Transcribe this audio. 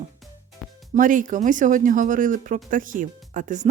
Марійко, ми сьогодні говорили про птахів, а ти знаєш,